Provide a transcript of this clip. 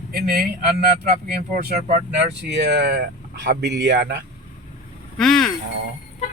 Ini, an traffic enforcer, partner, si Habiliana. Oo.